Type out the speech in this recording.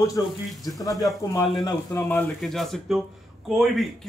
सोच रहे हो कि जितना भी आपको माल लेना उतना माल लेके जा सकते हो। कोई भी।